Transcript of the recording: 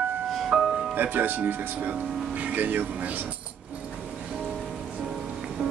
Heb je als je in Utrecht speelt? Ken je heel veel mensen.